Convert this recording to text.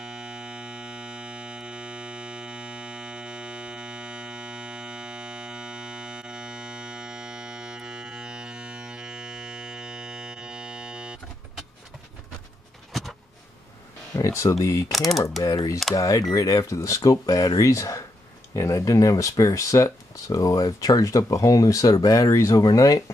Alright, so the camera batteries died right after the scope batteries, and I didn't have a spare set, so I've charged up a whole new set of batteries overnight.